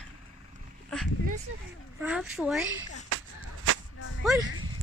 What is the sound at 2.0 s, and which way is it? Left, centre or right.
Speech, centre.